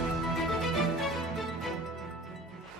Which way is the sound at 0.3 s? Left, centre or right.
Centre.